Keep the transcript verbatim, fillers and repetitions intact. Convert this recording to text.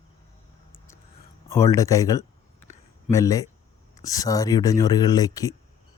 അവളുടെ കൈകൾ മെല്ലെ സാരിയുടെ ഞൊറികളിലേക്ക്.